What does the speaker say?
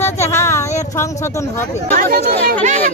যে হ্যাঁ, এর সংশোধন হবে।